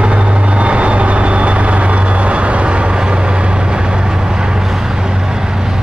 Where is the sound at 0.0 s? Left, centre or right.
Right.